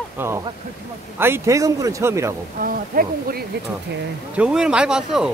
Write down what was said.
뭐가 그렇게 막. 아, 이 대금굴은 처음이라고. 대금굴이 이게 좋대. 저 위에는 많이 봤어.